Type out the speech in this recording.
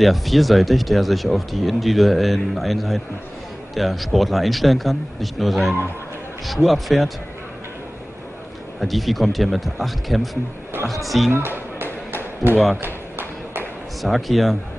Sehr vielseitig, der sich auf die individuellen Einheiten der Sportler einstellen kann, nicht nur seinen Schuh abfährt. Hadifi kommt hier mit 8 Kämpfen, 8 Siegen. Burak Sakir